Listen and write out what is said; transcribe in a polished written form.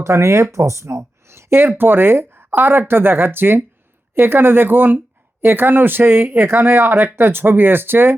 নিয়ে প্রশ্ন। এরপরে আর একটা দেখাচ্ছি, এখানে দেখুন, এখানেও সেই, এখানে আরেকটা ছবি এসছে।